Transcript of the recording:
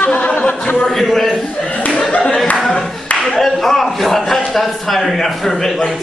What you're working with. And, oh god, that's tiring after a bit, let me